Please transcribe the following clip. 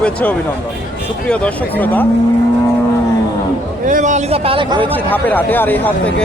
শুভেচ্ছা অভিনন্দন। সুপ্রিয় দর্শক শ্রোতা, রয়েছি ধাপের হাটে, আর এই হাট থেকে।